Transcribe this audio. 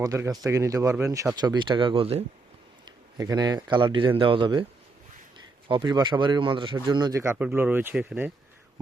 আমাদের কাছ থেকে নিতে পারবেন 720 টাকা গজে। এখানে কালার ডিজাইন দেওয়া যাবে। অফিস, বাসাবাড়ির, মাদ্রাসার জন্য যে কার্পেটগুলো রয়েছে এখানে।